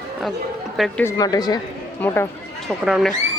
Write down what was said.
Practice માટે છે મોટા છોકરાઓને.